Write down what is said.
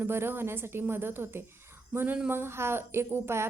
बरं होण्यासाठी मदत होते. म्हणून मग हा एक उपाय.